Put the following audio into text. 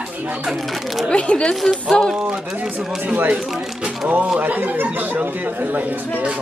Wait, this is so. Oh, this is supposed to like. Oh, I think if we shook it, it like expands.